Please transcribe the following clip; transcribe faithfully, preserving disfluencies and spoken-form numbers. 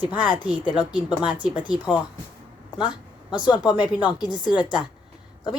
สิบห้านาที แต่เรากินประมาณสิบนาทีพอ เนาะมาส่วนพ่อแม่พี่น้องกินซื่อๆละจ้ะ ก็มี